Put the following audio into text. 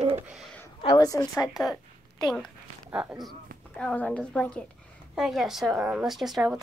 I was inside the thing. I was under the blanket. Yeah, so let's get started with.